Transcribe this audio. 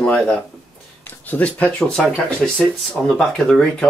Like that. So this petrol tank actually sits on the back of the Recco.